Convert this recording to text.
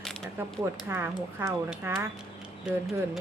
แล้วก็ปวดขาหัวเข่านะคะ เดินเหิน